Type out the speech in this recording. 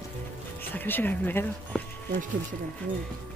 Será que eles chegaram primeiro? Eu acho que eles chegaram primeiro.